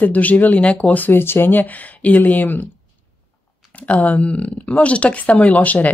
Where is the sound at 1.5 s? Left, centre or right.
Left.